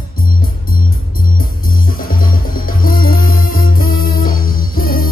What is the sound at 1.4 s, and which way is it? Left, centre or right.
Music, left.